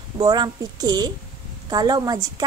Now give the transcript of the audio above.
Borang PK kalau majikan.